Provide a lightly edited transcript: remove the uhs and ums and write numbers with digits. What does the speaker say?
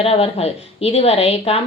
அவர்கள். இதுவரை.